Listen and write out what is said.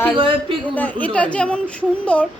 এটা যেমন সুন্দর।